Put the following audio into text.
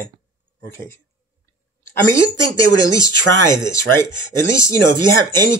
rotation. I mean, you'd think they would at least try this, right? At least, you know, if you have any